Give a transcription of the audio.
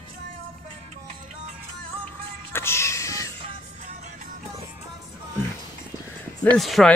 Let's try.